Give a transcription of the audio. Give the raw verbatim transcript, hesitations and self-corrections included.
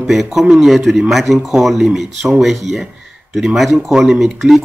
Pair, come in here to the margin call limit, somewhere here to the margin call limit, click.